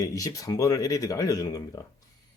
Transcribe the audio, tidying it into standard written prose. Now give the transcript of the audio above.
23번을 LED가 알려주는 겁니다.